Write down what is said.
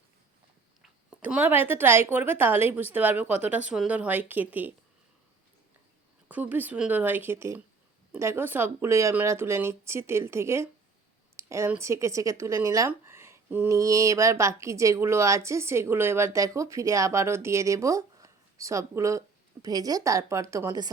তোমরা বাড়িতে ট্রাই করবে, তাহলেই বুঝতে পারবে কতটা সুন্দর হয় খেতে, খুবই সুন্দর হয় খেতে। দেখো সবগুলোই আমরা তুলে নিচ্ছি তেল থেকে, একদম ছেঁকে ছেঁকে তুলে নিলাম। নিয়ে এবার বাকি যেগুলো আছে সেগুলো এবার দেখো ফিরে আবারও দিয়ে দেব। সবগুলো ভেজে তারপর তোমাদের।